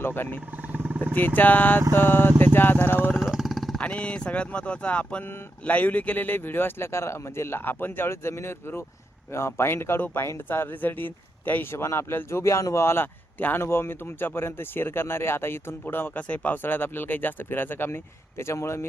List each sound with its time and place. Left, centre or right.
0.0 s speech: left
0.7 s vehicle: right
1.4 s speech: left
3.2 s vehicle: centre
3.8 s speech: centre; by 18.9 s left